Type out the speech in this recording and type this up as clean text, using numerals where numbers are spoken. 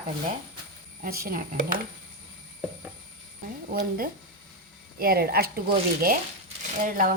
ಹಾಕೊಂಡೆ, ಅರಿಶಿನ ಹಾಕೊಂಡೆ. ಒಂದು ಎರಡು ಅಷ್ಟು ಗೋಬಿಗೆ ಎರಡು ಲವಂಗ.